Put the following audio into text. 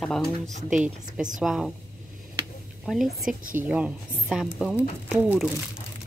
Sabões deles, pessoal. Olha esse aqui, ó, sabão puro.